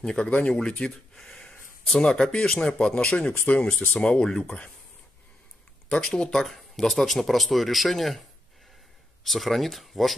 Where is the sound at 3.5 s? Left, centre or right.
Left.